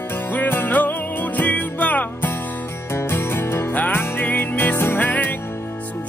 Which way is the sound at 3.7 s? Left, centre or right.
Left.